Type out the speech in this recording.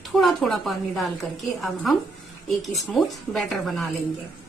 थोड़ा थोड़ा पानी डाल करके अब हम एक स्मूथ बैटर बना लेंगे।